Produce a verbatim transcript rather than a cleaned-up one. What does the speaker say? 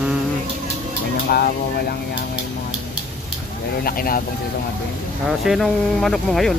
Ganyan kaawa, walang yangay mga ano. Pero nakinabang sila sa mga Ah, sinong manok mo ngayon?